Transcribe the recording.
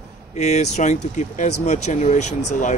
Is trying to keep as much generations alive.